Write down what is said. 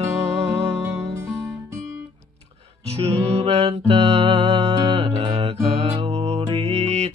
주만 따라가오리다.